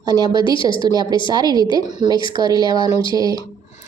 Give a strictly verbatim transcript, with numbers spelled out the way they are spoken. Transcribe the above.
અને આ બધી જ વસ્તુને આપણે સારી રીતે મિક્સ કરી લેવાનું છે.